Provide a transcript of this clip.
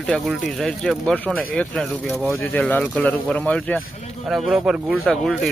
ગુલટી size છે. 261 રૂપિયા ભાવ છે. લાલ કલર ઉપર માલ છે અને પ્રોપર ગુલટા ગુલટી.